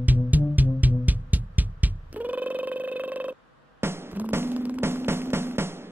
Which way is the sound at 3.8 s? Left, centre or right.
Right.